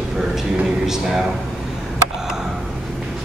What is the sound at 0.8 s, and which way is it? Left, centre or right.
Speech, centre.